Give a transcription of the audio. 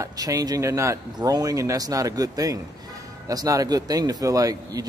Changing, they're not growing, and that's not a good thing. That's not a good thing to feel like you